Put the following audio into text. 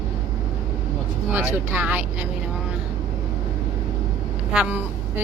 งวดสุดท้ายนะพี่น้องนะ ทำ